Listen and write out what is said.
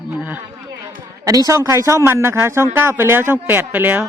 นี่นะคะ อันนี้ช่องใครช่องมันนะคะ ช่อง9ไปแล้วช่อง8ไปแล้ว